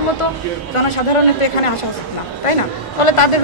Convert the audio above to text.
মতো জনসাধারণের তো এখানে আসা উচিত না, তাই না? তাহলে তাদের।